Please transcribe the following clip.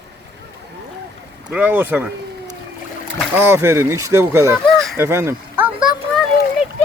Bravo sana. Aferin, işte bu kadar. Efendim. Ablamla birlikte.